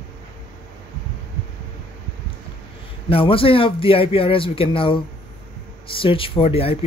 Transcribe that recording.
Now, once I have the IP address, we can now search for the IP